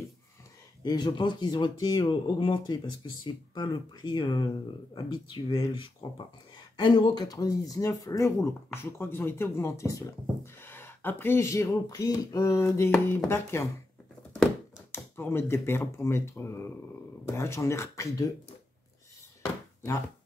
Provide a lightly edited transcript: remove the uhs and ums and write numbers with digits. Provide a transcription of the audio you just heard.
Et je pense qu'ils ont été augmentés parce que c'est pas le prix habituel, je crois pas. 1,99 € le rouleau. Je crois qu'ils ont été augmentés, ceux-là. Après, j'ai repris des bacs pour mettre des perles, pour mettre... Voilà, j'en ai repris deux. Là.